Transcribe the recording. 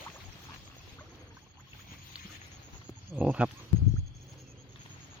โอ้ครับ